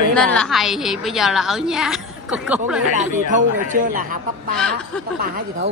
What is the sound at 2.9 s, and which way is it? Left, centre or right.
A woman's voice, right.